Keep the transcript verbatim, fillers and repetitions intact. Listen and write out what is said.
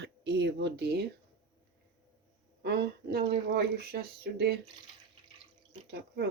І води. О, наливаю зараз сюди. Отак.